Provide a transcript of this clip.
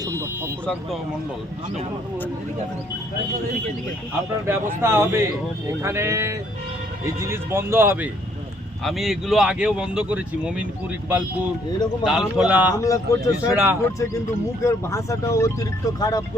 সুশান্ত মণ্ডল, আপনার ব্যবস্থা হবে, এখানে এই জিনিস বন্ধ হবে। আমি এগুলো আগেও বন্ধ করেছি, মমিনপুর, ইকবালপুর, এরকম ডালখোলা, হামলা করছে স্যার, করছে, কিন্তু মুখের ভাষাটা অতিরিক্ত খারাপ।